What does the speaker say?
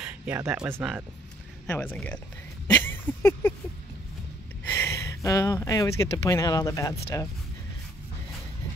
Yeah, that wasn't good. Oh, I always get to point out all the bad stuff.